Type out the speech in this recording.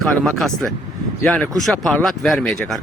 Hani makaslı. Yani kuşa parlak vermeyecek.